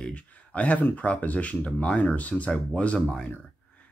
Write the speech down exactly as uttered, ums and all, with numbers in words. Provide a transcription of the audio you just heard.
I haven't propositioned a minor since I was a minor.